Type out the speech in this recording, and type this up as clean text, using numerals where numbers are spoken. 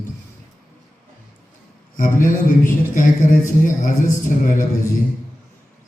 आपल्याला भविष्यात काय करायचं हे आजच ठरवायला पाहिजे.